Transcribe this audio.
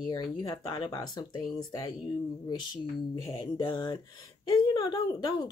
Year and you have thought about some things that you wish you hadn't done. And you know, don't.